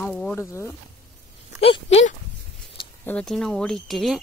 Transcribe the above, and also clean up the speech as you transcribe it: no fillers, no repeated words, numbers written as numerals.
ஓடுது. இது பார்த்தீங்கன்னா ஓடிட்டு.